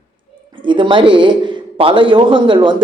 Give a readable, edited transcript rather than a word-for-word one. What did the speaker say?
இது மாதிரி பல யோகங்கள் வந்து.